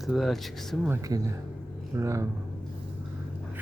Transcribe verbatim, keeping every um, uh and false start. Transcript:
Da açıksın bak hele. Bravo.